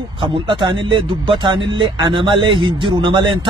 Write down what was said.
Ka mul'ataanillee dubbataanillee ana malee hin jiru, na malee.